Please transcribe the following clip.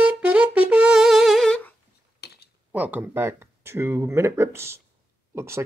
Welcome back to Minute Rips. Looks like